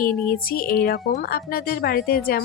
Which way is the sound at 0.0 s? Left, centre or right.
Left.